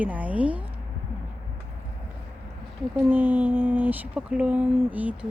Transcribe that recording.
아이. 이거는 슈퍼클론 2두.